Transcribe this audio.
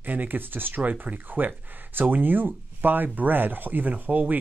and it gets destroyed pretty quick. So when you buy bread, even whole wheat,